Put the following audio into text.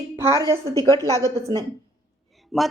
फार जास्त तिखट लागतच नाही. मग.